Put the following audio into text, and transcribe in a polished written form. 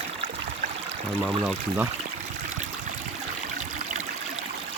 Parmağımın altında.